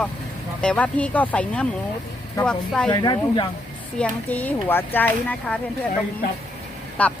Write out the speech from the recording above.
แต่ว่าพี่ก็ใส่เนื้อหมู ครับผม พวกไส้ ใส่ได้ทุกอย่าง เสียงจี้หัวใจนะคะ เพื่อนๆตรงนี้ ใส่ตับ ตับ